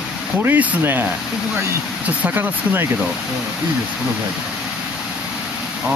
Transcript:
これいいっすね。ここがいい。ちょっと魚少ないけど。うん、いいです、このぐらいで。あ。